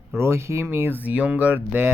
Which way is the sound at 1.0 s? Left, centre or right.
Centre.